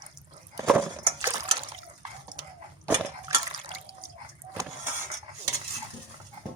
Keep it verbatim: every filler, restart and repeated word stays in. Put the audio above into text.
(no speech)